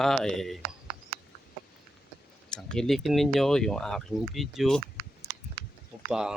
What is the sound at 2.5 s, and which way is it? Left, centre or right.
Speech, centre.